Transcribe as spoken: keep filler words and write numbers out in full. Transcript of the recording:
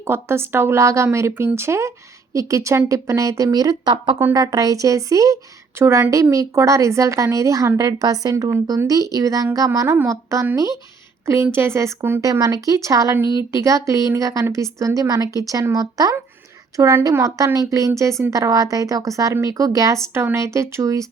కొత్త స్టవ్ లాగా మెరిపించే ఈ కిచెన్ టిప్ని అయితే మీరు తప్పకుండా ట్రై చేసి చూడండి. మీకు కూడా రిజల్ట్ అనేది హండ్రెడ్ పర్సెంట్ ఉంటుంది. ఈ విధంగా మనం మొత్తాన్ని క్లీన్ చేసేసుకుంటే మనకి చాలా నీట్గా క్లీన్గా కనిపిస్తుంది మన కిచెన్ మొత్తం. చూడండి, మొత్తాన్ని క్లీన్ చేసిన తర్వాత అయితే ఒకసారి మీకు గ్యాస్ స్టవ్ని అయితే చూపిస్తాను.